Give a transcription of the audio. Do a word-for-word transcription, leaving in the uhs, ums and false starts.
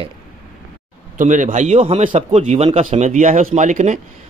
तो मेरे भाइयों, हमें सबको जीवन का समय दिया है उस मालिक ने।